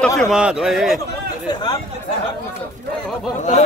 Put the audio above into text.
Tá filmando, aí.